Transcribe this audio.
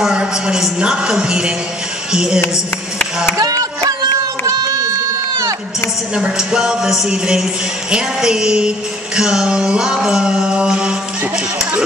When he's not competing, he is Go Kalova! Please give it up for contestant number 12 this evening, Anthony Calavo.